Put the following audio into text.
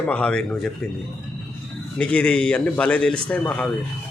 మహావీర్ నువ్వు చెప్పింది. నీకు ఇది అన్నీ భలే తెలుస్తాయి మహావీర్.